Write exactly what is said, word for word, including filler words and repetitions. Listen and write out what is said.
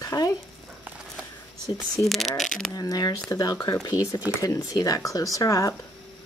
Okay, so you can see there, and then there's the Velcro piece if you couldn't see that closer up.